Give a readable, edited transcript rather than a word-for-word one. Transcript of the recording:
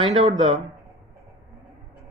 Find out the